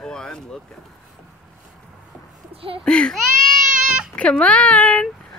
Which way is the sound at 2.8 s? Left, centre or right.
Centre.